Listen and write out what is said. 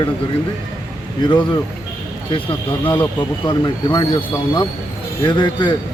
చేయడం జరిగింది. ఈరోజు చేసిన ధర్నాలో ప్రభుత్వాన్ని మేము డిమాండ్ చేస్తూ ఉన్నాం. ఏదైతే